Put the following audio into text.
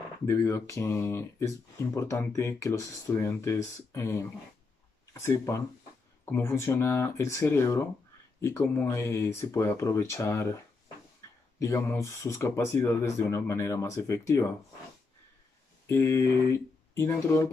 Debido a que es importante que los estudiantes sepan cómo funciona el cerebro y cómo se puede aprovechar, digamos, sus capacidades de una manera más efectiva. Y dentro del